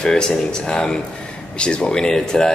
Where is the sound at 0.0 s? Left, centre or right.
Centre.